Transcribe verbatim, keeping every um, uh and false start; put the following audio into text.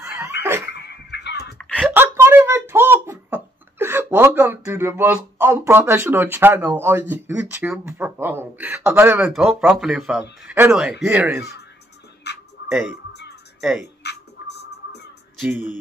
I can't even talk, bro. Welcome to the most unprofessional channel on YouTube, bro. I can't even talk properly, fam. Anyway, here is A, A, G.